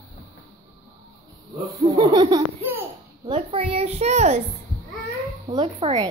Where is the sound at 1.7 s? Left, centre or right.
Centre.